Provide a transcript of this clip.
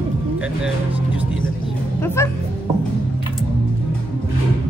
Kata Justi Indonesia. Apa?